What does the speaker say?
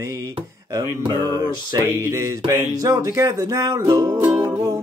Me a Mercedes Benz. All together now, Lord, won't.